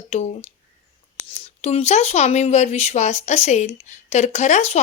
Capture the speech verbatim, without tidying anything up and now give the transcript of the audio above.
तो. तुमचा स्वामींवर विश्वास असेल तर खरा.